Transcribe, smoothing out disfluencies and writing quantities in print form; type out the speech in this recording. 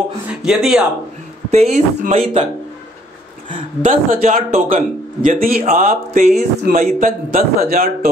यदि आप 23 मई तक 10,000 टोकन, यदि आप 23 मई तक 10,000।